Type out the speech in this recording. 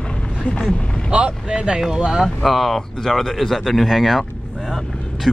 Oh, there they all are. Oh, is that their new hangout? Yeah.